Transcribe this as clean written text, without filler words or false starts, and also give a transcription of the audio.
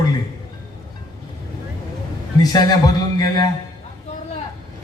सोडली. निशाण्या बदलून गेल्या.